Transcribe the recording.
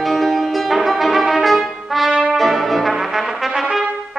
(no speech)